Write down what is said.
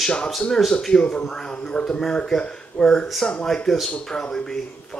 Shops, and there's a few of them around North America where something like this would probably be